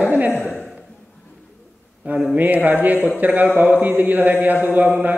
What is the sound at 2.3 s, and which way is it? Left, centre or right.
Mantra, right.